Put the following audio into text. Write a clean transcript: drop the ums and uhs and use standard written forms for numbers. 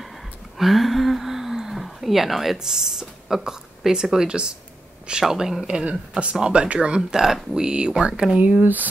Wow. Yeah, no, it's basically just shelving in a small bedroom that we weren't gonna use.